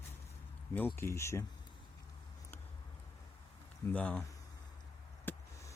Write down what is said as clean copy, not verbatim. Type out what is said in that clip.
Мілкіші. Да.